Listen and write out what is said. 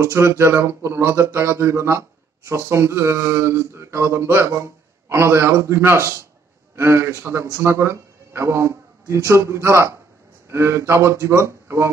বছরের জেল এবং 15,000 টাকা জরিমানা, সশ্রম কারাদণ্ড এবং অনাদায়ে আরো 2 মাস সাজা ঘোষণা করেন এবং 302 ধারা যাবজ্জীবন এবং।